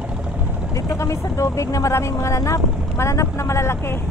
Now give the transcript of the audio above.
Dito kami sa tubig na maraming mga mananap na malalaki.